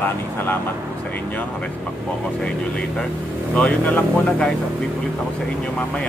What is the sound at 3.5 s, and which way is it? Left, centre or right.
Speech, centre.